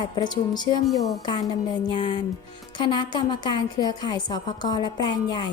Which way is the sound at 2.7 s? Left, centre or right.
Centre.